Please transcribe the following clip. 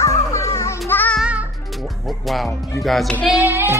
Wow, you guys are.